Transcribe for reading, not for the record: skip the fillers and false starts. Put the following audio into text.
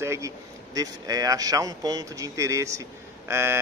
Consegue achar um ponto de interesse.